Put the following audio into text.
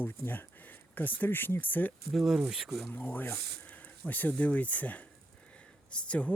Кастричник — це білоруською мовою. Ось дивіться, з цього.